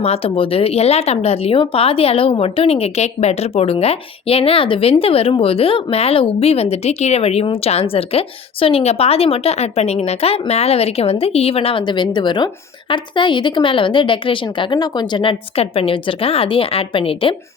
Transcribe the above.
மாற்றும் போது எல்லா டம்ளர்லேயும் பாதி அளவு மட்டும் நீங்கள் கேக் பேட்டர் போடுங்க. ஏன்னா அது வெந்து வரும்போது மேலே உப்பி வந்துட்டு கீழே வழியும் சான்ஸ் இருக்குது. ஸோ நீங்கள் பாதி மட்டும் ஆட் பண்ணிங்கனாக்கா மேலே வரைக்கும் வந்து ஈவனாக வந்து வெந்து வரும். அடுத்ததாக இதுக்கு மேலே வந்து டெக்கரேஷனுக்காக நான் கொஞ்சம் நட்ஸ் கட் பண்ணி வச்சுருக்கேன். அதையும் ஆட் பண்ணிவிட்டு.